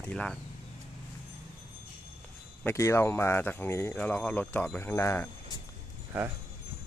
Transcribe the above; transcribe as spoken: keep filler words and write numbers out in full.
ธิราช เมื่อกี้เรามาจากตรงนี้ แล้วเราก็รถจอดไว้ข้างหน้า ฮะ